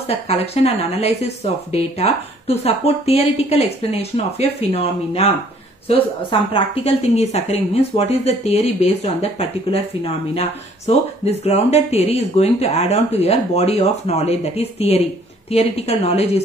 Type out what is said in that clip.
The collection and analysis of data to support theoretical explanation of a phenomena. So some practical thing is occurring means what is the theory based on that particular phenomena. So this grounded theory is going to add on to your body of knowledge, that is theory. Theoretical knowledge is